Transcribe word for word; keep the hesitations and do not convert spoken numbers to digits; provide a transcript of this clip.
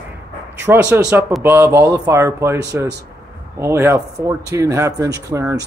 Trusses up above all the fireplaces only have fourteen and a half inch clearance.